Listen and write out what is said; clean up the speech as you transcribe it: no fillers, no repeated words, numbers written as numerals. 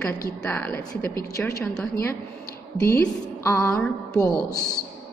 Kita. Let's see the picture. Contohnya, these are balls.